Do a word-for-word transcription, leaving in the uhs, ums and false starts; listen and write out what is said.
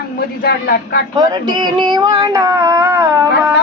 मध्ये जाड लाट काट. हरटी निवाना.